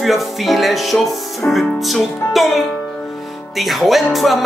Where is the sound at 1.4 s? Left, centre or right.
Left.